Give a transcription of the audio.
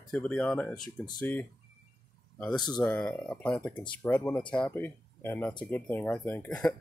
Activity on it, as you can see. This is a plant that can spread when it's happy, and that's a good thing, I think.